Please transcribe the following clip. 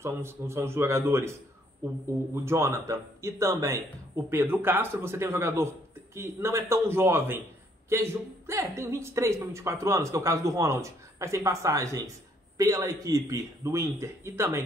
São os jogadores o Jonathan e também o Pedro Castro. Você tem um jogador que não é tão jovem, que tem 23 para 24 anos, que é o caso do Ronald, mas tem passagens pela equipe do Inter e também